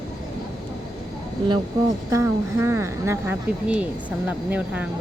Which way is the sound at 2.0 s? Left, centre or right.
Centre.